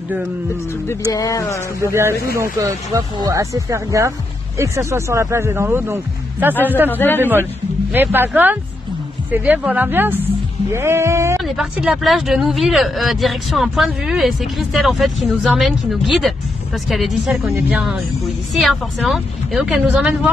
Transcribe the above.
De petits trucs de bière, de bière et tout, donc tu vois, faut assez faire gaffe et que ça soit sur la plage et dans l'eau, donc ça c'est juste un petit peu bémol. Mais par contre, c'est bien pour l'ambiance. Yeah. On est parti de la plage de Nouville, direction un point de vue, et c'est Christelle en fait qui nous emmène, qui nous guide, parce qu'elle est d'ici, elle connaît bien du coup ici, hein, forcément, et donc elle nous emmène voir.